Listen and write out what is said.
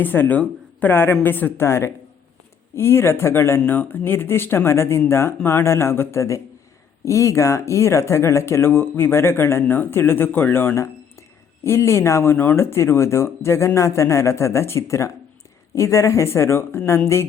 ನಿರ್ಮಿಸಲು ಪ್ರಾರಂಭಿಸುತ್ತಾರೆ. ಈ ರಥಗಳನ್ನು ನಿರ್ದಿಷ್ಟ ಮರದಿಂದ ಮಾಡಲಾಗುತ್ತದೆ. ಈಗ ಈ ರಥಗಳ ಕೆಲವು ವಿವರಗಳನ್ನು ತಿಳಿದುಕೊಳ್ಳೋಣ. ಇಲ್ಲಿ ನಾವು ನೋಡುತ್ತಿರುವುದು ಜಗನ್ನಾಥನ ರಥದ ಚಿತ್ರ. ಇದರ ಹೆಸರು ನಂದಿ.